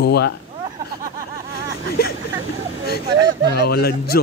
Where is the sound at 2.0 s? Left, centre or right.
Left.